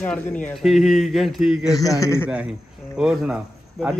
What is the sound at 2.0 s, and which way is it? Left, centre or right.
Speech, centre.